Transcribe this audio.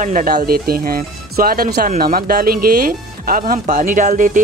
अंडा डाल देते हैं। स्वाद अनुसार नमक डालेंगे। अब हम पानी डाल देते।